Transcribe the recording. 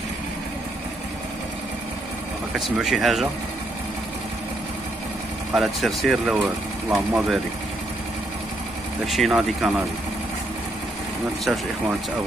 كتسمعوا شي حاجة؟ قالت سرسير لا والو، اللهم بارك، داكشي ناضي كنادي. ما تنساوش الاخوان.